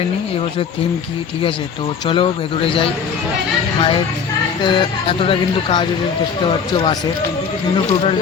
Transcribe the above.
এবছর থিম কি, ঠিক আছে। তো চলো ভেতরে যাই। মায়ের এতটা কিন্তু কাজ হয়েছে দেখতে পাচ্ছ বাসে, কিন্তু টোটাল।